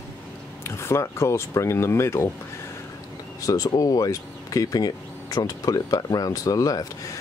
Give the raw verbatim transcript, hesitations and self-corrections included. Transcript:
A flat coil spring in the middle, so it's always keeping it, trying to pull it back round to the left.